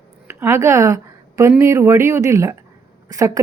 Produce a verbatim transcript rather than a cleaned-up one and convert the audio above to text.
ಆಗ ಪನ್ನೀರ್ ಒಡೆಯುವುದಿಲ್ಲ. ಸಕ್ಕರೆ.